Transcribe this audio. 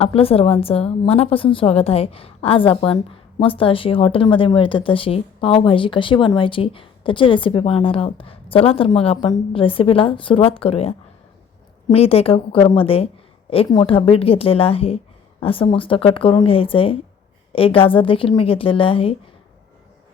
आपलं सर्वांचं मनापासून स्वागत आहे. आज आपण मस्त अशी हॉटेलमध्ये मिळते तशी पावभाजी कशी बनवायची त्याची रेसिपी पाहणार आहोत. चला तर मग आपण रेसिपीला सुरुवात करूया. मी इथे एका कुकरमध्ये एक मोठा बीट घेतलेला आहे, असं मस्त कट करून घ्यायचं आहे. एक गाजर देखील मी घेतलेलं आहे.